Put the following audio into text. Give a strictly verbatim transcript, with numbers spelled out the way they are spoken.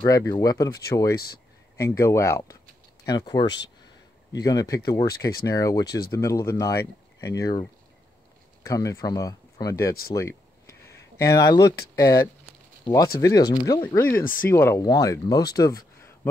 Grab your weapon of choice and go out. And of course, you're gonna pick the worst case scenario, which is the middle of the night and you're coming from a from a dead sleep. And I looked at lots of videos and really, really didn't see what I wanted. Most of